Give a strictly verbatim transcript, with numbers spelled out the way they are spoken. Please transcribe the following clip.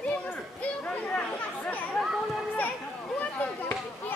Du måste, du måste masken. Sen gå till dem.